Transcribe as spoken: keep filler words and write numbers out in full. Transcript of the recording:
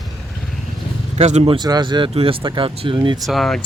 W każdym bądź razie tu jest taka dzielnica.